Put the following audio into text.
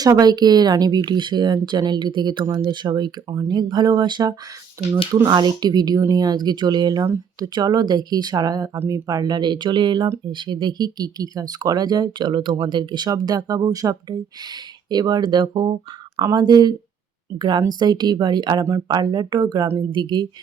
সবাইকে রানী বিউটিশিয়ান চ্যানেলটি থেকে তোমাদের সবাইকে অনেক ভালোবাসা। তো নতুন আরেকটি ভিডিও নিয়ে আজকে চলে এলাম। তো চলো দেখি, সারা আমি পার্লারে চলে এলাম, এসে দেখি কি কি কাজ করা যায়। চলো তোমাদেরকে সব দেখাবো সবটাই। এবার দেখো, আমাদের গ্রাম সাইডেই বাড়ি আর আমার পার্লারটাও গ্রামের দিকেই।